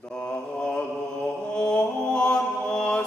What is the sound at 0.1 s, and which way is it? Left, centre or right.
Mantra, centre.